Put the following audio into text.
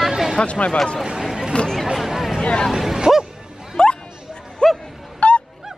Touch my bicep.